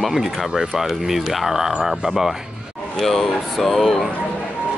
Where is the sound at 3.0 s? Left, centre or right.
Centre.